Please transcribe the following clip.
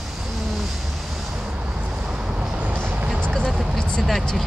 Як сказати, председатель.